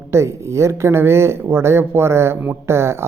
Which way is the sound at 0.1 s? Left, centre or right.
Right.